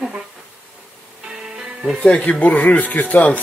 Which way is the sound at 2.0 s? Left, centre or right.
Left.